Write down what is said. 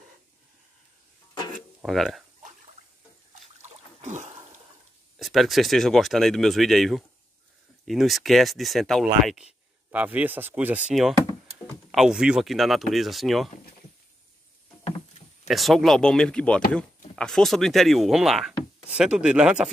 Ó, galera. Espero que vocês estejam gostando aí dos meus vídeos aí, viu? E não esquece de sentar o like pra ver essas coisas assim, ó. Ao vivo aqui na natureza, assim, ó. É só o Glaubão mesmo que bota, viu? A força do interior, vamos lá. Senta o dedo, levanta essa.